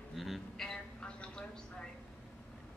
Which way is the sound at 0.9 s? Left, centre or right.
Centre.